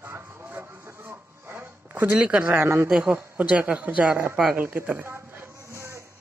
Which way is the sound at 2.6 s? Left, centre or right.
Right.